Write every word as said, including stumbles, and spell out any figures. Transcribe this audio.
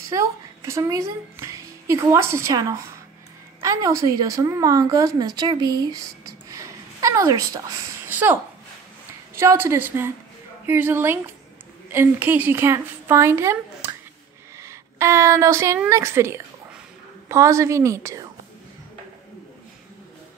So, for some reason, you can watch the channel. And also he does some Among Us, Mister Beast, and other stuff. So, shout out to this man. Here's a link in case you can't find him. And I'll see you in the next video. Pause if you need to.